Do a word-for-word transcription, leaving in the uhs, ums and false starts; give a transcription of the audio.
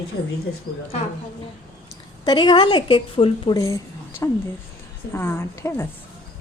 ठेवली फुलं. तरी घाल एक एक फुल पुढे, छान दिसत. हां, ठेवस.